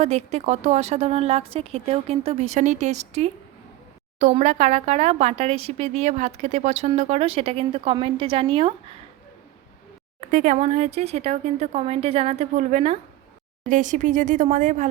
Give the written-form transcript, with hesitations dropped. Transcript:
দেখতে কত অসাধারণ লাগছে, খেতেও কিন্তু ভীষণই টেস্টি। তোমরা কারা কারা বাটা রেসিপি দিয়ে ভাত খেতে পছন্দ করো সেটা কিন্তু কমেন্টে জানিও। দেখতে কেমন হয়েছে সেটাও কিন্তু কমেন্টে জানাতে ভুলবে না। রেসিপি যদি তোমাদের ভালো